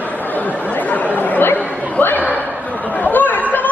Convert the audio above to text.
What? What?